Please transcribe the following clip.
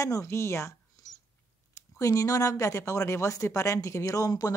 Via. Quindi non abbiate paura dei vostri parenti che vi rompono.